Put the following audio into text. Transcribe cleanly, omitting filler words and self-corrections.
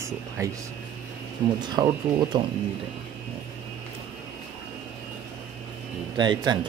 所拍摄，怎么操作动力的？你在战。